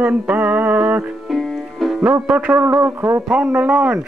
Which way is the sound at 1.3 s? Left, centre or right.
Centre.